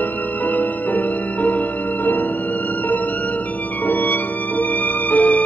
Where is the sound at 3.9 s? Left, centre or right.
Left.